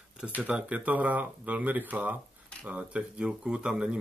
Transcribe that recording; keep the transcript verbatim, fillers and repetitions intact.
Přesně tak, je to hra velmi rychlá, těch dílků tam není.